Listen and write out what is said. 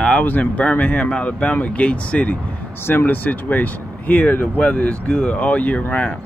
I was in Birmingham, Alabama, Gate City. Similar situation. Here, the weather is good all year round.